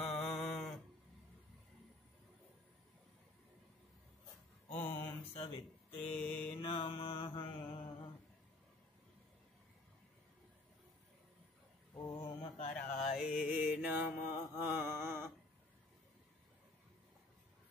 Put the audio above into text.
ॐ सवित्रे नमः। ॐ कराय नमः।